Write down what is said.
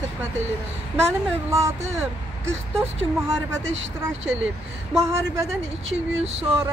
Xidmət eləyib. Mənim övladım 44 gün müharibədə iştirak eləyib. Müharibədən 2 gün sonra.